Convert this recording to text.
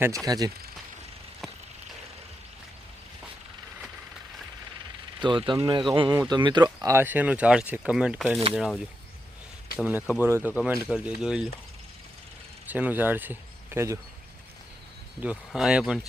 ખેંચી ખેંચી. તો તમને કહું તો મિત્રો, આ શેનું ઝાડ છે કમેન્ટ કરીને જણાવજો. તમને ખબર હોય તો કમેન્ટ કરજો. જોઈ લો, શેનું ઝાડ છે કહેજો. જો અહીંયા પણ.